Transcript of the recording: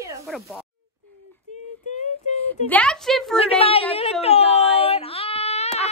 What a ball. That's it for today's episode, guys.